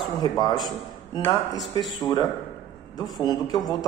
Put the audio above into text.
Um rebaixo na espessura do fundo que eu vou